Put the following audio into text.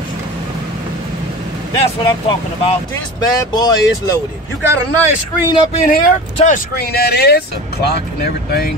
That's what I'm talking about. This bad boy is loaded. You got a nice screen up in here. Touch screen, that is. The clock and everything.